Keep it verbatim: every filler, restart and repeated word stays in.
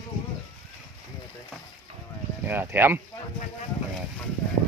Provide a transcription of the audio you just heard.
เออแถม เออ